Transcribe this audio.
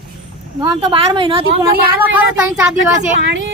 આમ તો 12 મહિનાથી પાણી આવે ખરું 3-4 દિવસે. પાણી.